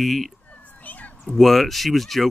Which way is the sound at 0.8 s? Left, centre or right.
Left.